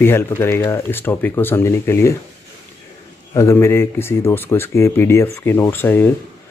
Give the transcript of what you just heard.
Help करेगा इस topic को समझने के लिए। अगर मेरे किसी दोस्त को इसके PDF के नोट्स चाहिए।